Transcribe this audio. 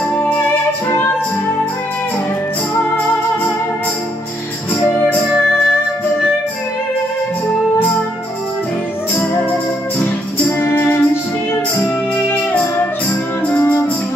Sweet rosemary and thyme, remember me to one who is dead, then she'll be a true love.